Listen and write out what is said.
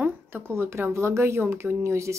Такой вот прям влагоемкий у нее здесь.